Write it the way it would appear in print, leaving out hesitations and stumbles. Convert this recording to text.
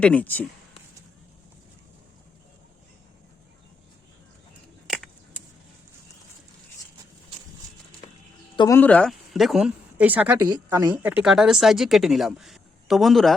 কেটে নিচ্ছি। তো বন্ধুরা দেখুন, এই শাখাটি আমি একটি কাটারের সাহায্যে কেটে নিলাম। তো বন্ধুরা,